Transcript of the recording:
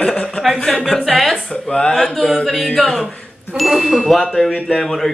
5 sentences. 1, 2, 3, go. Water with lemon or